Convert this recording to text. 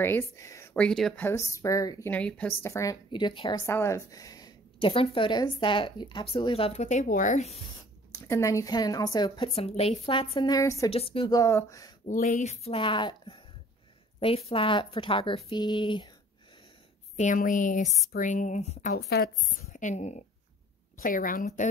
Or you could do a post where, you know, you post different, you do a carousel of different photos that you absolutely loved what they wore. And then you can also put some layflats in there. So just Google lay flat photography, family spring outfits, and play around with those.